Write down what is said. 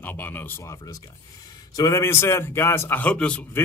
I'll buy another slide for this guy. So with that being said, guys, I hope this video